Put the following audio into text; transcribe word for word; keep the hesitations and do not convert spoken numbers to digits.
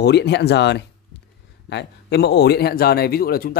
Ổ điện hẹn giờ này. Đấy, cái mẫu ổ điện hẹn giờ này ví dụ là chúng ta.